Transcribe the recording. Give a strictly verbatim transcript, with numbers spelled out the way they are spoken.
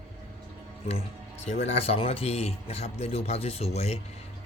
เสียเวลา สอง นาทีนะครับ ได้ดูพระสวยๆ